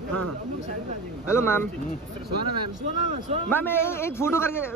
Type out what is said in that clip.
हाँ, hello ma'am. Ma'am एक photo करके।